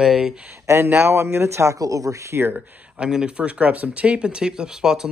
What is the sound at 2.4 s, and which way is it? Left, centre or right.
Speech, right.